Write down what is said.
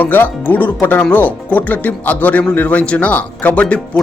గూడూరు పట్టణంలో కోట్ల టీం ఆధ్వర్యంలో నిర్వహించిన కబడ్డీ.